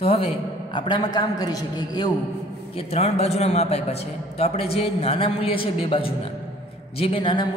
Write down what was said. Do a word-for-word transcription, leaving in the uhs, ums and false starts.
તો હવે આપણે આમાં કામ કરી શકીએ એવું કે ત્રણ બાજુના માપ આપ્યા છે, તો આપણે જે નાના મૂલ્ય છે બે બાજુના, જે બે નાના.